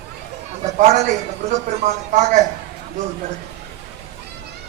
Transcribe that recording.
அந்த பாடலை இந்த முருகப்பெருமானுக்காக இதோ இந்த இடத்தில்.